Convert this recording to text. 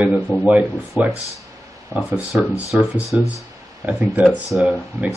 That the light reflects off of certain surfaces. I think that's makes